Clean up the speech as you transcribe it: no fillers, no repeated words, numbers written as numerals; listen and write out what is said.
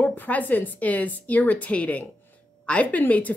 Your presence is irritating. I've been made to